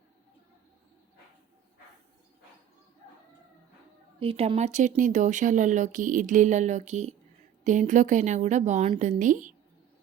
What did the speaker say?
ఈ టమాటా చట్నీ దోశలలోకి, ఇడ్లీలలోకి, దేంట్లోకైనా కూడా బాగుంటుంది.